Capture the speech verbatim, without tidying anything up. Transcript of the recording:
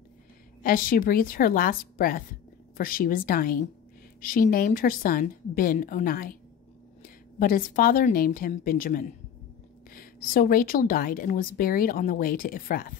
As she breathed her last breath, for she was dying, she named her son Ben-Oni. But his father named him Benjamin. So Rachel died and was buried on the way to Ephrath.